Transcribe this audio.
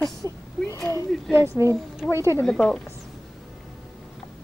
Yasmin, what are you doing in the box?